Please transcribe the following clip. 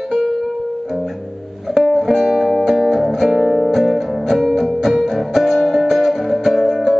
(no speech)